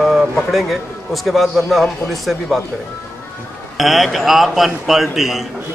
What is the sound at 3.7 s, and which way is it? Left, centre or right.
Speech, centre.